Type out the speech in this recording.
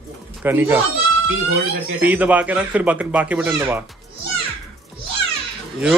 Kanika. P hold करके P दबा के रख, फिर बाकी बटन दबा। यो।